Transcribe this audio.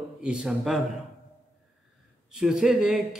y San Pablo. Sucede